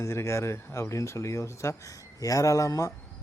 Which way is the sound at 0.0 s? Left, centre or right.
Left.